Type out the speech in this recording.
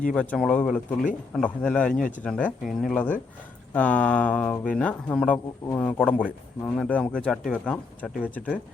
ഈ പച്ചമുളക്, വെളുത്തുള്ളി കണ്ടോ, ഇതെല്ലാം അരിഞ്ഞ് വെച്ചിട്ടുണ്ട്. പിന്നുള്ളത് പിന്നെ നമ്മുടെ കുടംപുളി. എന്നിട്ട് നമുക്ക് ചട്ടി വെക്കാം. ചട്ടി വെച്ചിട്ട്.